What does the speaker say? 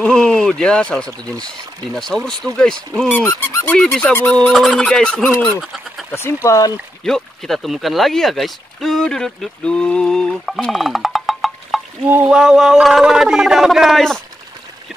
Dia salah satu jenis dinosaurus tuh guys. Wih, bisa bunyi guys. Kita simpan. Yuk, kita temukan lagi ya guys. Du du du du du. Wow, wow, wow, wadidaw guys.